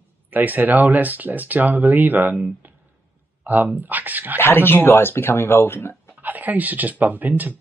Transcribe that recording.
They said, "Oh, let's do I'm a Believer," and how did you guys become involved in it? I think I used to just bump into